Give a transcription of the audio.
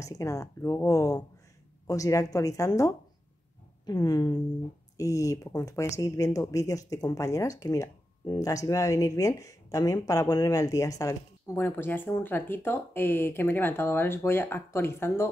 Así que nada, luego os iré actualizando y poco más. Voy a seguir viendo vídeos de compañeras que mira, así me va a venir bien también para ponerme al día. Estar aquí. Bueno, pues ya hace un ratito que me he levantado, ¿vale? Os voy actualizando.